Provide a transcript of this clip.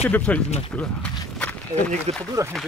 Ciebie przejdzie na chwilę. Ja nigdy po górach nie.